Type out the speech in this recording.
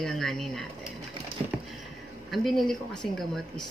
Kailanganin natin. Ang binili ko kasing gamot is